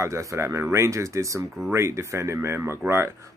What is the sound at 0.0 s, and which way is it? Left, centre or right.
Speech, right.